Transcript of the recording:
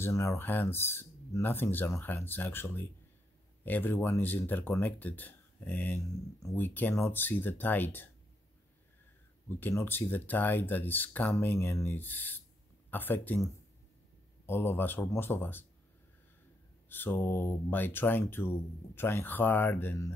In our hands, nothing's in our hands actually. Everyone is interconnected and we cannot see the tide. We cannot see the tide that is coming and is affecting all of us or most of us. So by trying hard and